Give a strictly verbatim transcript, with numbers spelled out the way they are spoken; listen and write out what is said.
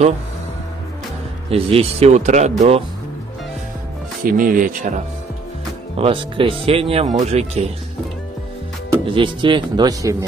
С десяти утра до семи вечера. Воскресенье, мужики. С десяти до семи.